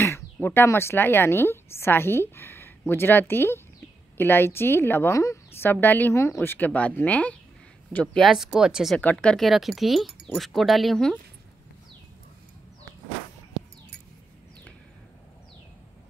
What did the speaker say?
गोटा मसाला यानी शाही, गुजराती, इलायची, लवंग सब डाली हूँ। उसके बाद में जो प्याज को अच्छे से कट करके रखी थी उसको डाली हूँ।